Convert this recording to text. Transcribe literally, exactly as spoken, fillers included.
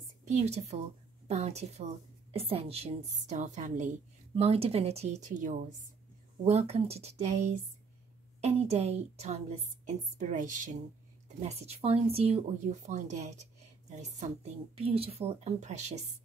Beautiful, bountiful Ascension Star Family, my divinity to yours. Welcome to today's Any Day Timeless Inspiration. The message finds you or you find it. There is something beautiful and precious.